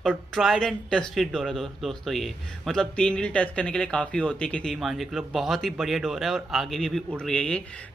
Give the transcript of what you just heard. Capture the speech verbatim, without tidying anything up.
और tried and tested door है दो, दोस्तों ये, मतलब तीन रील टेस्ट करने के लिए काफ़ी होती है किसी भी मांझे के लिए। बहुत ही बढ़िया डोर है और आगे भी अभी उड़ रही है ये।